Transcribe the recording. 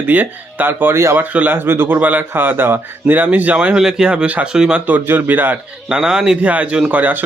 দিয়ে তারপরেই আবার চলে আসবে দুপুরবেলার খাওয়া দাওয়া। নিরামিষ জামাই হলে কী হবে, শাশুড়ি মা তোড়জোড় বিরাট, নানা নিধি আয়োজন করে। আসলে।